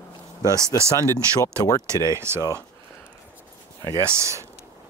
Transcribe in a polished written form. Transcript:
The sun didn't show up to work today, so I guess.